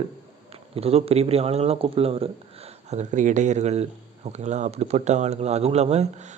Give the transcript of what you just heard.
ஏதோ பெரிய பெரிய ஆளுங்கள்லாம் கூப்பிடல அவர். அங்கே இருக்கிற இடையர்கள், ஓகேங்களா, அப்படிப்பட்ட ஆளுங்கள். அதுவும் இல்லாமல்.